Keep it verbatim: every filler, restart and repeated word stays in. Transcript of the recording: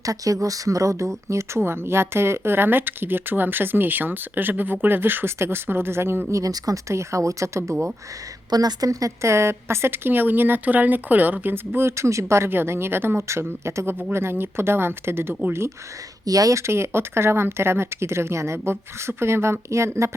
Takiego smrodu nie czułam. Ja te rameczki wietrzyłam przez miesiąc, żeby w ogóle wyszły z tego smrodu, zanim nie wiem skąd to jechało i co to było. Po następne te paseczki miały nienaturalny kolor, więc były czymś barwione, nie wiadomo czym. Ja tego w ogóle nie podałam wtedy do uli. I ja jeszcze je odkażałam, te rameczki drewniane, bo po prostu powiem wam, ja naprawdę